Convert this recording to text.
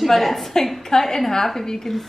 But it's like cut in half, if you can